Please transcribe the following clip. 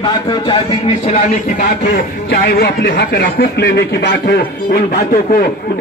बात हो, चाहे बिजनेस चलाने की बात हो, चाहे वो अपने हक हकूक लेने की बात हो, उन बातों को।